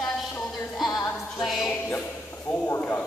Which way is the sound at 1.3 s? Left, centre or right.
Centre.